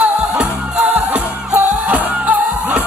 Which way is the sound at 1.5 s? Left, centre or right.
Right.